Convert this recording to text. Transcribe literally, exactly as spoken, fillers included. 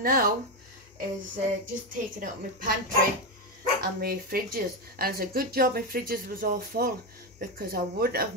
Now is uh, just taking out my pantry and my fridges, and it's a good job my fridges was all full, because I wouldn't have.